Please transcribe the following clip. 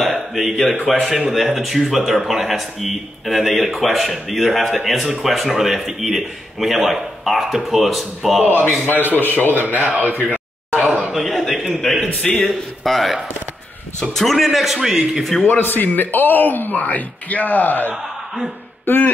They get a question where they have to choose what their opponent has to eat, and then they get a question. They either have to answer the question or they have to eat it. And we have like octopus, bugs. Well, I mean, might as well show them now if you're going to tell them. Well, yeah, they can see it. All right. So tune in next week if you want to see. Oh my God.